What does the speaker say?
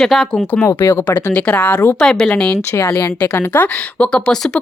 కుంకుమ ఉపయోగపడుతుంది. ఇక ఆ రూపాయి బిళ్ళను ఏం చేయాలి అంటే కనుక ఒక పసుపు